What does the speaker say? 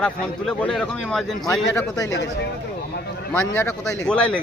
Phone তুলে বলে এরকম ইমার্জেন্সি। মাঞ্জাটা কোথায় লেগেছে? মাঞ্জাটা কোথায় লেগেছে? গোলায় লেগেছে।